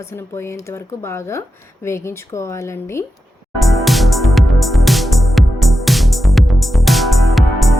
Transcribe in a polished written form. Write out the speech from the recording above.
వాసన పోయేంత వరకు బాగా వేగించుకోవాలండి.